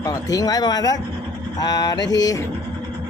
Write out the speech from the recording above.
ก็ทิ้งไว้ประมาณสัก นาที